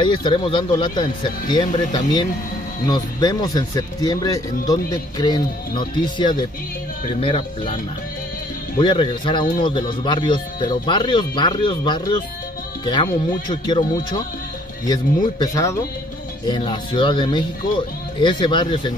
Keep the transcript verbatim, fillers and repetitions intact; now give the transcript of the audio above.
Ahí estaremos dando lata en septiembre también. Nos vemos en septiembre. ¿En dónde creen? Noticia de primera plana. Voy a regresar a uno de los barrios, pero barrios, barrios, barrios que amo mucho y quiero mucho. Y es muy pesado en la Ciudad de México. Ese barrio se